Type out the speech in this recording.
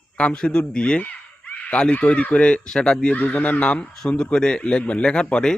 কামসিঁদুর দিয়ে কালি তৈরি করে সেটা দিয়ে দুজনের নাম সুন্দর করে লিখবেন। লেখার পরে।